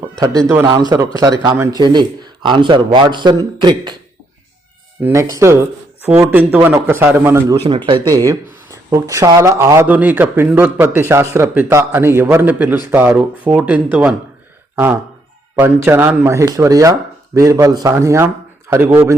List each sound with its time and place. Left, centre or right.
0.0 s speech: centre
5.0 s speech: centre
15.5 s speech: centre